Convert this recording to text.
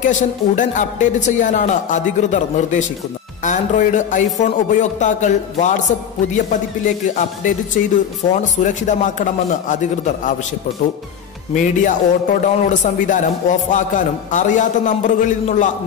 ഉടൻ അപ്ഡേറ്റ് ചെയ്യാനാണ് അധികൃതർ നിർദ്ദേശിക്കുന്നത്. ആൻഡ്രോയിഡ്, ഐഫോൺ ഉപയോക്താക്കൾ വാട്സപ്പ് പുതിയ പതിപ്പിലേക്ക് അപ്ഡേറ്റ് ചെയ്ത് ഫോൺ സുരക്ഷിതമാക്കണമെന്ന് അധികൃതർ ആവശ്യപ്പെട്ടു. Media auto download സംവിധാനം ഓഫ് ആക്കാനും അറിയാത്ത നമ്പറുകളിൽ നിന്നുള്ള